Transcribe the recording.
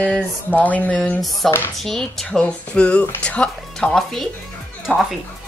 Is Molly Moon's salty tofu toffee.